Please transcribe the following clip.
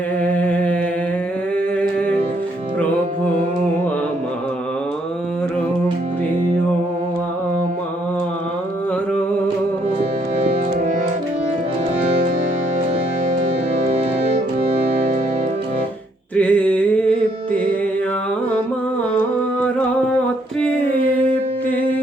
প্রভু আমার প্রিয় আমার। তৃপ্তি আমার তৃপ্তি।